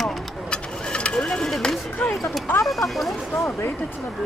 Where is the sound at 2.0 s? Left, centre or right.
Left.